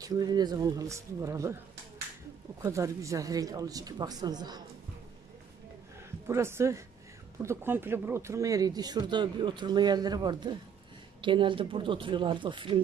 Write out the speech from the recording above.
Kim bilir ne zaman halısı duvar halı. O kadar güzel renk alıcı ki baksanıza. Burası, burada komple bir oturma yeriydi. Şurada bir oturma yerleri vardı. Genelde burada oturuyorlardı o film.